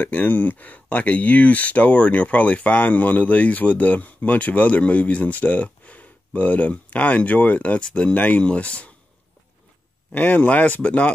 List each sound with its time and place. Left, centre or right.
0.0 s speech: left
10.1 s speech: left